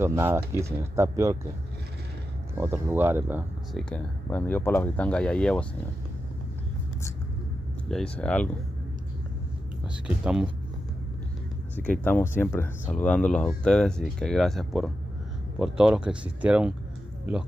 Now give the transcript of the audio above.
Nada aquí, señor. Está peor que en otros lugares, ¿verdad? Así que, bueno, yo para la fritanga ya llevo, señor. Ya hice algo. Así que estamos siempre saludándolos a ustedes y que gracias por todos los que existieron, los